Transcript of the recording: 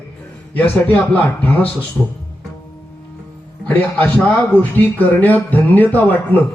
यासाठी आपला अट्टहास असतो. आणि अशा गोष्टी करण्यात धन्यता वाटणं.